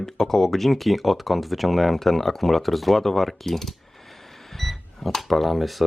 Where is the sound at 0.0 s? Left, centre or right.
Centre.